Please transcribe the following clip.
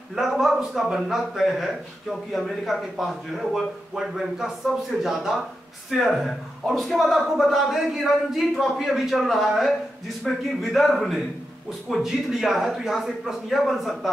लगभग उसका बनना तय है, क्योंकि अमेरिका के पास जो है वो वर्ल्ड बैंक का सबसे ज्यादा शेयर है। और उसके बाद आपको बता दें कि रणजी ट्रॉफी अभी चल रहा है, जिसमें कि विदर्भ ने उसको जीत लिया है। तो यहां से एक प्रश्न यह बन सकता